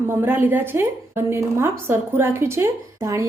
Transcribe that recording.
મમરા લીધા છે. બંનેનું માપ સરખું રાખ્યું છે. ધાણી.